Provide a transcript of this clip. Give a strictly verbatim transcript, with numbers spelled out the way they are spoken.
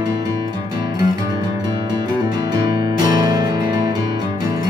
(no speech)